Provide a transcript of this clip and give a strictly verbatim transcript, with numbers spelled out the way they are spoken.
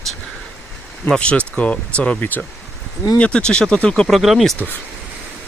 na wszystko, co robicie. Nie tyczy się to tylko programistów.